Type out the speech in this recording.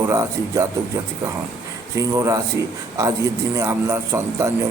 রাশির জাতক জাতিকা হন। সিংহ রাশি, আজকের দিনে আপনার সন্তান।